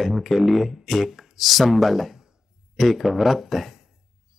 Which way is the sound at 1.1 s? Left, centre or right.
Centre.